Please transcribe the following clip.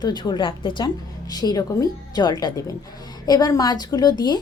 ঝোল রাখতে চান সেই রকমই জলটা দেবেন। এবার মাছগুলো দিয়ে।